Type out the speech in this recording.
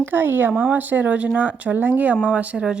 ఇంకా ఈ అమావాస్య రోజున, చొల్లంగి అమావాస్య రోజున.